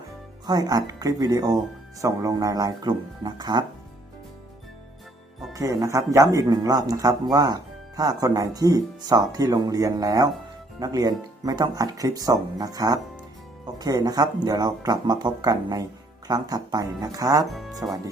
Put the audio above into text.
ค่อยอัดคลิปวิดีโอส่งลงในไลน์กลุ่มนะครับ โอเคนะครับ ย้ำอีกหนึ่งรอบนะครับว่าถ้าคนไหนที่สอบที่โรงเรียนแล้ว นักเรียนไม่ต้องอัดคลิปส่งนะครับ โอเคนะครับ เดี๋ยวเรากลับมาพบกันในครั้งถัดไปนะครับ สวัสดี